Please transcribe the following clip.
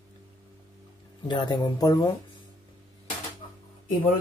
Yo la tengo en polvo. Y por